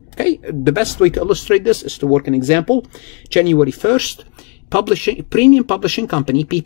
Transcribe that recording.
Okay, the best way to illustrate this is to work an example. January 1st, Premium Publishing Company,